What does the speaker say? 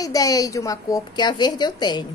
Ideia aí de uma cor, porque a verde eu tenho.